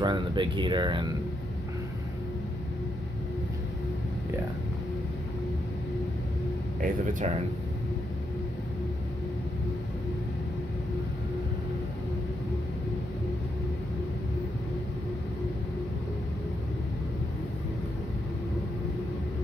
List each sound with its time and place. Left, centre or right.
0.0 s speech: centre
6.8 s speech: right